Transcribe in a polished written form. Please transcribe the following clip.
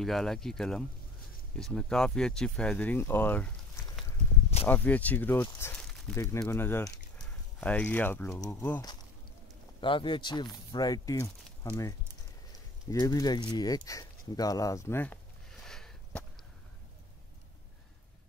गाला की कलम, इसमें काफ़ी अच्छी फैदरिंग और काफ़ी अच्छी ग्रोथ देखने को नज़र आएगी आप लोगों को। काफ़ी अच्छी वैरायटी हमें ये भी लगी एक गालाज में।